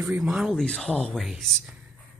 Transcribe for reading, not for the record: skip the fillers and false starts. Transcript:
Remodel these hallways.